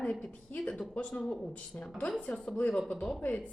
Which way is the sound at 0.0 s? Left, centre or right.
Centre.